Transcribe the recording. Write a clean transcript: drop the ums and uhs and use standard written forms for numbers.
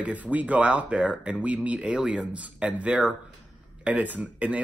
If we go out there and we meet aliens and it's an